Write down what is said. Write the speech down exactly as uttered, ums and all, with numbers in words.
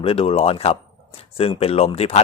ฤดูร้อนครับ ซึ่งเป็นลมที่พัด